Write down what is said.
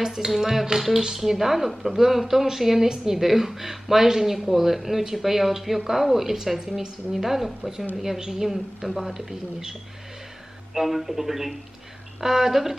Настя знімає, як готуєш сніданок. Проблема в тому, що я не снідаю майже ніколи. Ну, типа, я от п'ю каву і все, це мій сніданок, потім я вже їм набагато пізніше. Да, добрый день. Добрий.